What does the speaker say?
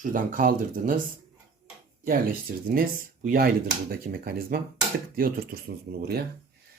Şuradan kaldırdınız. Yerleştirdiniz. Bu yaylıdır buradaki mekanizma. Tık diye oturtursunuz bunu buraya.